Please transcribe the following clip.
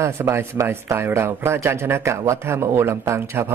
สบายสบายสไตล์เรา พระอาจารย์ชนะกะวัดท่ามะโอลำปางชาว